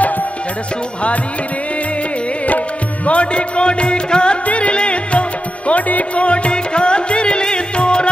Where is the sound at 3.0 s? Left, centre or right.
Left.